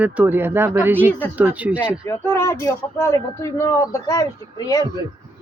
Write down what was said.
Територія, да, бережіть Бізнес у нас у оточуючих. Церкві. Ото радіо поклали, бо тут много віддихаючих, приїжджих.